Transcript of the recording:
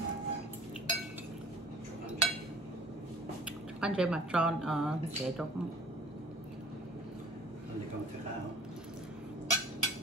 Anh chị mà cho chế cho.